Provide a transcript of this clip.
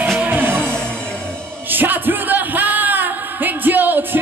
Shot through the heart and your.